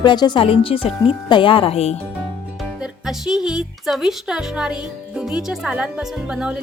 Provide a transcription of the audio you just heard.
भोपळ्याच्या सालींची चटणी तयार आहे. तर अशी ही चविष्ट असणारी दुधीच्या सालांपासून बनवलेली.